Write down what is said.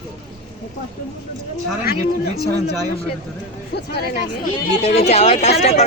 ছাড়েন, গেট ছাড়েন, যাই আমরা ভিতরে। ভিতরে যাওয়ার কাজটা।